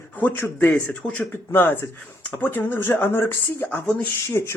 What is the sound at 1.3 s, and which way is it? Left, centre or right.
Speech, left.